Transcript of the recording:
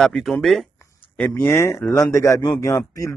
Lapli tonbe, ebyen, Lann dè Gabyon gen anpil.